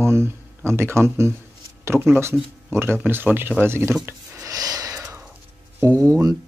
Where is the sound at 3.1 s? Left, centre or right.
Right.